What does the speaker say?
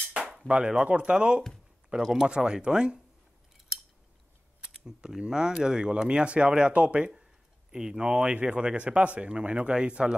Vale, lo ha cortado, pero con más trabajito, ¿eh? Un pelín más, ya te digo, la mía se abre a tope y no hay riesgo de que se pase. Me imagino que ahí están las